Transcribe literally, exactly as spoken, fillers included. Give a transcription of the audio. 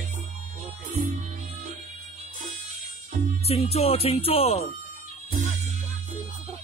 请坐，请坐。